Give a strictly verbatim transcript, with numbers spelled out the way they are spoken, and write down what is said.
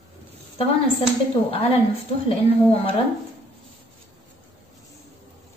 طبعا هثبته على المفتوح لأن هو مرد.